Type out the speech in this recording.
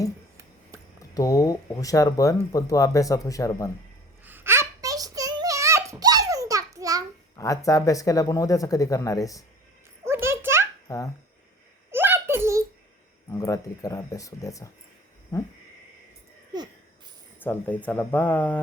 तो हुशार बन, पण तू अभ्यासात हुशार बन. अभ्यास तर मी आज करून टाकला. आजचा अभ्यास केला, पण उद्याचा कधी करणार आहेस? उद्याच्या. हां. रात्री. मग रात्री करा अभ्यास उद्याचा. हं? चालतंय, चला बाय.